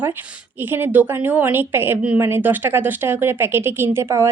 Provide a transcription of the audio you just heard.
হয়। এখানে দোকানেও অনেক মানে 10 টাকা 10 টাকা করে প্যাকেটে কিনতে পাওয়া।